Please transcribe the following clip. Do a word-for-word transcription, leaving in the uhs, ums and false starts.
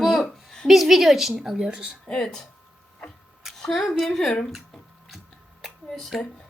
Bu Biz video için alıyoruz. Evet. Ha, bilmiyorum. Neyse.